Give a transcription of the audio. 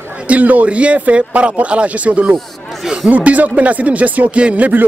Ils n'ont rien fait par rapport à la gestion de l'eau. Nous disons que maintenant c'est une gestion qui est nébuleuse.